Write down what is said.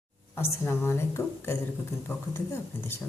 আসসালামু আলাইকুম, casual cooking পক্ষ থেকে আপনাদের সবাই।